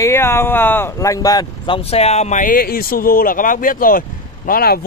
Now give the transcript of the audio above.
Lành bền, dòng xe máy Isuzu là các bác biết rồi, nó là.